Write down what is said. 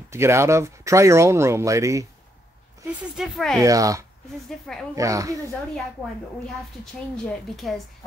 To get out of? Try your own room, lady. This is different. Yeah. This is different. And we wanted to do the Zodiac one, but we have to change it because...